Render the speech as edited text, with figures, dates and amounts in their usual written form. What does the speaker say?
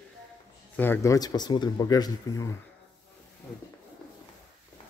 Так, давайте посмотрим багажник у него.